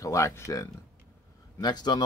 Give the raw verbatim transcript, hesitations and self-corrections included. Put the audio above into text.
Collection. Next on the